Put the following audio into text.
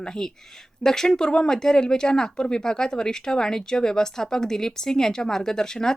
नाही. दक्षिण पूर्व मध्य रेल्वेच्या नागपूर विभागात वरिष्ठ वाणिज्य व्यवस्थापक दिलीप सिंग यांच्या मार्गदर्शनात.